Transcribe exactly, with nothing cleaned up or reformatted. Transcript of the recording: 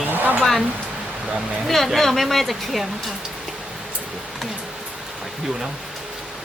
ตับหวาน ร้อนแน่ เนื้อเนื้อไม่ไหม้จากเขียงค่ะ เนี่ย ไปอยู่เนาะ